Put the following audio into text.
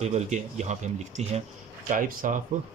बल्कि यहाँ पे हम लिखते हैं टाइप्स ऑफ।